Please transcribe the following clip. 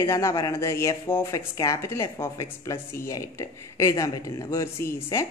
എഴുതാന്നാ പറയണത്? F of x, capital F of x plus c ആയിട്ട് എഴുതാൻ പറ്റുന്നത്, where c is a.